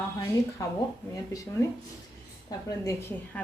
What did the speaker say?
হয়নি, খাবো আমি আর পিসিমণি, তারপরে দেখি। আর।